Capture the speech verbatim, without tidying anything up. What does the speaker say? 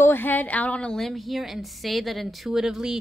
Go ahead out on a limb here and say that intuitively,